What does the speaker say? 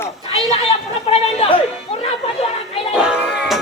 கைலாயம் புறப்பட வேண்டும். புறப்பட்டு வாடா கைலாயம்.